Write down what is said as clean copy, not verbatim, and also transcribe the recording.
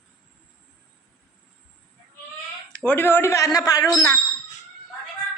ഓടി വാ, ഓടി വാ, എന്നാ പഴവുന്ന.